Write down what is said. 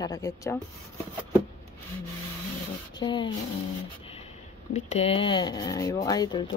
자라겠죠? 이렇게 밑에 요 아이들도.